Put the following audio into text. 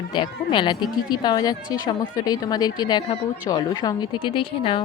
দেখো মেলাতে কি কি পাওয়া যাচ্ছে সমস্তটাই তোমাদেরকে দেখাবো, চলো সঙ্গে থেকে দেখে নাও।